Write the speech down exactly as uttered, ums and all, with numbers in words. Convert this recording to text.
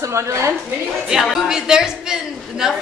In Wonderland? Yeah. There's been enough.